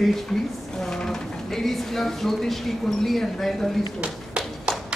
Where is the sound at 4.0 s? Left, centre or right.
Right.